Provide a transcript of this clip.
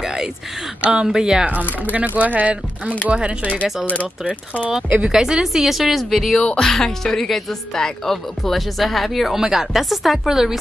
Guys. But yeah, we're gonna go ahead. I'm gonna go ahead and show you guys a little thrift haul. If you guys didn't see yesterday's video, I showed you guys the stack of plushes I have here. Oh my god, that's the stack for the